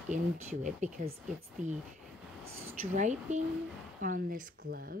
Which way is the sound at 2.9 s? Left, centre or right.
Right.